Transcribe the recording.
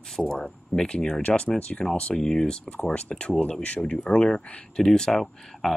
for making your adjustments. You can also use, of course, the tool that we showed you earlier to do so.